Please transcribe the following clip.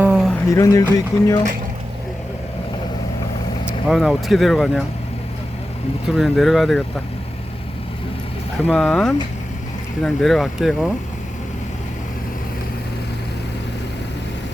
아, 이런 일도 있군요. 아, 나 어떻게 내려가냐. 밑으로 그냥 내려가야 되겠다. 그만 그냥 내려갈게요.